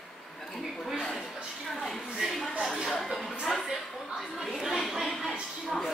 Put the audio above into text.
はいはいはい。